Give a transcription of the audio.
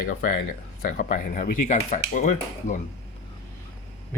กาแฟเนี่ยใส่เข้าไปนะครับวิธีการใส่โอ๊ยหล่น